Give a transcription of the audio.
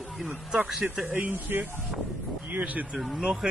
In een tak zit er eentje. Hier zit er nog